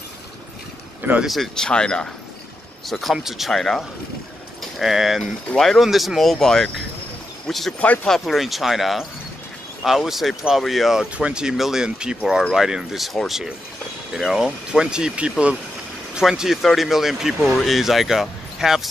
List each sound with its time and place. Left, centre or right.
1.2 s speech: centre
2.9 s speech: centre
7.8 s speech: left
8.1 s speech: centre
11.1 s speech: centre
16.2 s speech: centre